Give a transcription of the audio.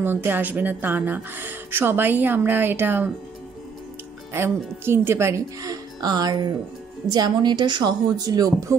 মধ্যে আসবে না তা না, সবাই আমরা এটা কিনতে পারি। আর যেমন এটা সহজলভ্য।